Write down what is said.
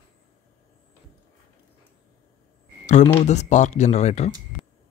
Remove the spark generator.